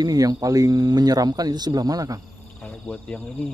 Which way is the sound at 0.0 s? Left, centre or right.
Right.